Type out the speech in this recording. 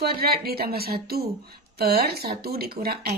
Kuadrat ditambah 1 per 1 dikurang